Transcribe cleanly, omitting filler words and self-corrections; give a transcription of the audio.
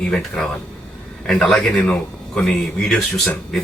ఈవెంట్కి రావాలి. అండ్ అలాగే నేను కొన్ని వీడియోస్ చూశాను.